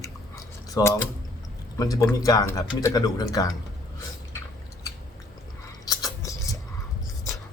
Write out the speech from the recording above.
สอง มันจะบ่มีกลางครับ มีแต่กระดูกทางกลาง